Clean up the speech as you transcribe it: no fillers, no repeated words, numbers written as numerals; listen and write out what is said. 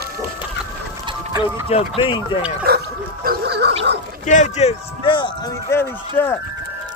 Go get your beans down. JoJo stuck. I mean, Belly stuck.